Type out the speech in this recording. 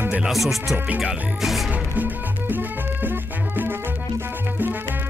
De Lazos Tropicales.